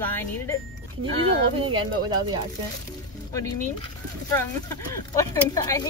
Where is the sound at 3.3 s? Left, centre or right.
Centre.